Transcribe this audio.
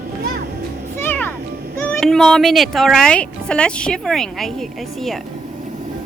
Sarah, go. One more minute, alright? So let's shivering. I see it.